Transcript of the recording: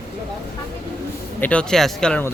এটা হচ্ছে অ্যাশ কালারের মধ্যে।